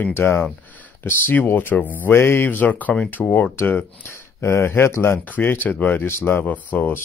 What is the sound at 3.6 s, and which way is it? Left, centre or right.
Speech, left.